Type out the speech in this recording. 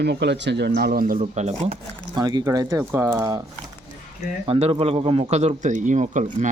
మొక్కలు వచ్చినాయి చూడండి 400 రూపాయలకు. మనకి ఇక్కడైతే ఒక 100 రూపాయలకు ఒక మొక్క దొరుకుతుంది ఈ మొక్కలు.